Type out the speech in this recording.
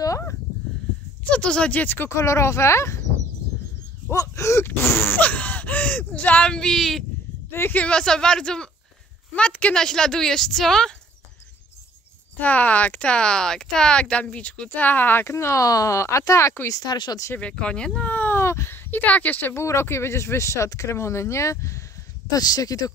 Co to za dziecko kolorowe? O! Jambi! Ty chyba za bardzo matkę naśladujesz, co? Tak, tak, tak, Dambiczku, tak, no. Atakuj starsze od siebie konie, no. I tak jeszcze pół roku i będziesz wyższa od Kremony, nie? Patrzcie, jaki to